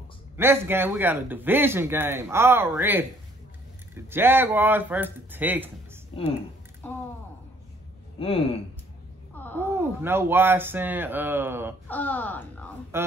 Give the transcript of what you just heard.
Next game, we got a division game already. The Jaguars versus the Texans. Oh. Ooh, no Watson. Oh, no.